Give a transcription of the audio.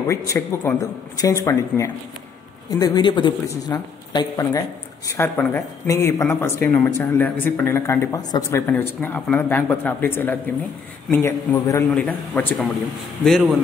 போய் செக் புக்கை வந்து சேஞ்ச் பண்ணிக்கோங்க. இந்த வீடியோ பற்றி பிடிச்சிருந்துச்சுன்னா லைக் பண்ணுங்கள், ஷேர் பண்ணுங்கள். நீங்கள் இப்போ தான் ஃபஸ்ட் டைம் நம்ம சேனலில் விசிட் பண்ணீங்கன்னா கண்டிப்பாக சப்ஸ்கிரைப் பண்ணி வச்சுக்கோங்க. அப்படின்னா தான் பேங்க் பற்றின அப்டேட்ஸ் எல்லாத்தையுமே நீங்கள் உங்கள் விரல் நுனியில் வச்சுக்க முடியும். வேறு ஒரு